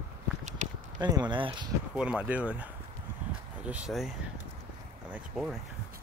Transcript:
If anyone asks, what am I doing? I'll just say I'm exploring.